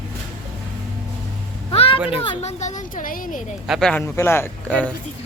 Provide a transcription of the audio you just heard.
હા, પેલો હનુમાન દાદાને ચડાઈએ નહીં રહી. આ પેલા હનુમાન પેલા.